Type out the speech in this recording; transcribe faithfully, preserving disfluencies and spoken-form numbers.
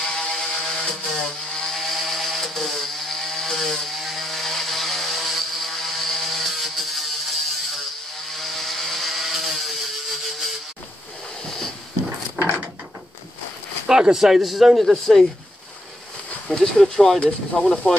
Like I say, this is only to see. We're just going to try this because I want to find